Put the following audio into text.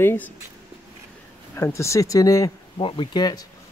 These, and to sit in here, what we get.